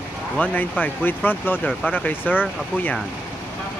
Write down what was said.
195 with front loader para kay Sir Apuyan.